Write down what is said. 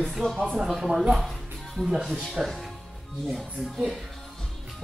ですけど、倒せなかった場合は右足でしっかり地面をついて。